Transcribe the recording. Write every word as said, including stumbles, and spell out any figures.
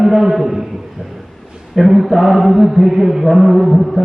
তৈরি করতে হবে এবং তার বিরুদ্ধে যে গণ অভ্যুত্থান।